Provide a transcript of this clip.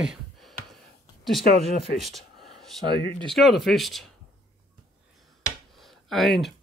Discarding a fist. So you discard a fist and